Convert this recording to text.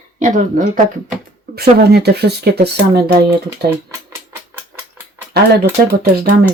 Ja to tak przeważnie te wszystkie te same daję tutaj. Ale do tego też damy.